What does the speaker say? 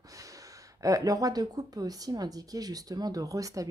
Le roi de coupe peut aussi m'indiquer justement de restabiliser.